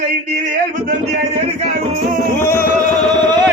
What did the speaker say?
ఇంటి ఏడుపుతుంది 5 ఏళ్ళు కాదు.